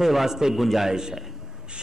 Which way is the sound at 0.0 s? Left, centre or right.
Centre.